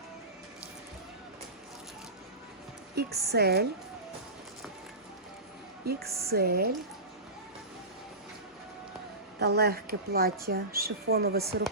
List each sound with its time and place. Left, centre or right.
2.9 s speech: right
5.8 s speech: right
9.6 s speech: right